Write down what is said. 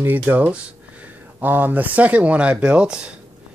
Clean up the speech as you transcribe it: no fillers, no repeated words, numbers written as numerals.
Need those. On the second one I built,